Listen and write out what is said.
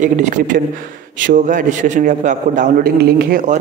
एक description show होगा, description में आपको डाउनलोडिंग लिंक है और।